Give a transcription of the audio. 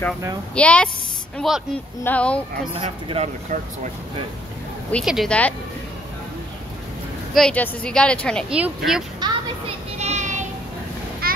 Out now? Yes. Well, no. I'm gonna have to get out of the cart so I can pay. We could do that. Great, Justice, you gotta turn it. You. Opposite today.